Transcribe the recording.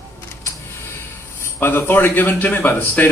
By the authority given to me by the state